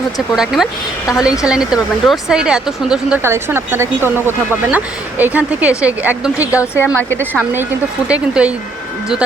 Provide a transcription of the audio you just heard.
হচ্ছে প্রোডাক্ট নেবেন তাহলে ইনশাল্লাহ নিতে পারবেন। রোড সাইডে এত সুন্দর সুন্দর কালেকশন আপনারা কিন্তু অন্য কোথাও পাবেন না। এইখান থেকে এসে একদম ঠিক গাউসিয়া মার্কেটের সামনেই কিন্তু ফুটে কিন্তু এই জুতা।